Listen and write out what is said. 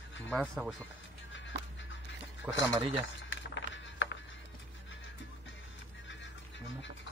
Vas a huesote. Cuatro amarillas. Una.